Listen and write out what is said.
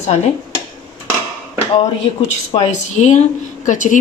मसाले और ये कुछ स्पाइस ये हैं, कचरी।